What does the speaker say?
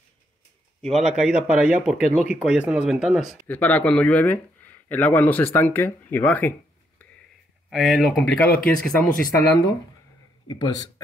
Y va la caída para allá porque es lógico, ahí están las ventanas. Es para cuando llueve, el agua no se estanque y baje. Lo complicado aquí es que estamos instalando y pues.